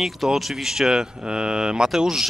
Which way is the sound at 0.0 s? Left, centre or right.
Centre.